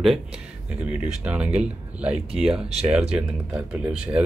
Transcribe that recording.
നിങ്ങൾക്ക് വീഡിയോ ഇഷ്ടമാണെങ്കിൽ ലൈക്ക് ചെയ്യുക, ഷെയർ ചെയ്യാൻ നിങ്ങൾക്ക് താല്പര്യം ഷെയർ.